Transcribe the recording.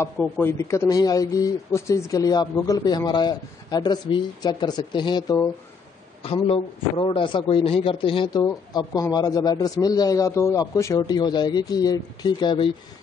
आपको कोई दिक्कत नहीं आएगी। उस चीज़ के लिए आप गूगल पे हमारा एड्रेस भी चेक कर सकते हैं। तो हम लोग फ्रॉड ऐसा कोई नहीं करते हैं। तो आपको हमारा जब एड्रेस मिल जाएगा तो आपको श्योरिटी हो जाएगी कि ये ठीक है भाई।